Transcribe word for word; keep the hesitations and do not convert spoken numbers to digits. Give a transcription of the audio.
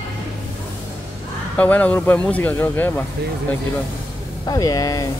Está bueno, grupo de música creo que es, va. Sí, sí, tranquilo. Está bien.